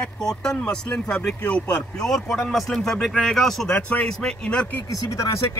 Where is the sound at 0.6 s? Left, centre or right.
Centre.